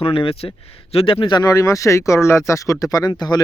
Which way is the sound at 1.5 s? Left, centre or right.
Left.